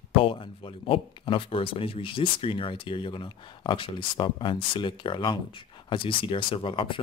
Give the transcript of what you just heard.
power and volume up. And of course, when it reaches this screen right here, you're gonna actually stop and select your language. As you see, there are several options.